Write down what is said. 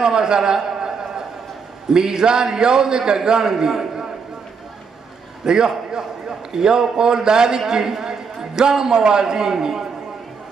مسله، میزان یو دی که ګڼ دی؟ یو قول دا دی چې ګڼ موازین دي.